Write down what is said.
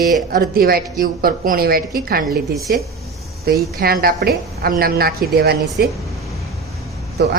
અડધી વાટકી ઉપર પોણી વાટકી ખાંડ લીધી છે. તો એ ખાંડ આપણે આમનામ નાખી દેવાની છે. તો.